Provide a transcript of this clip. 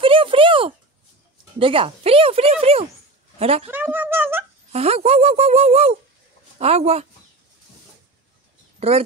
Frío, frío. Diga, frío, frío, frío. Ahora. Ajá, guau, guau, guau, guau, guau. Agua. Roberto.